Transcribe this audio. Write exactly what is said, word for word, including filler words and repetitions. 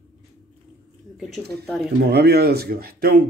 كتشوفوا الطريقة. المهم حتى.